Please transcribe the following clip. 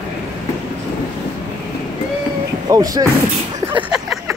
Oh shit.